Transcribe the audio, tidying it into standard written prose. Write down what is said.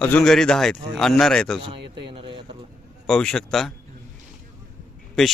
अजून घरी 10 आहेत, आणणार आहेत अजून. येतं येणार आहे यात्राला. पाहू शकता.